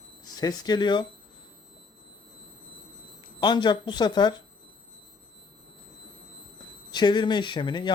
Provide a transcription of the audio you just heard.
Ses geliyor. Ancak bu sefer çevirme işlemini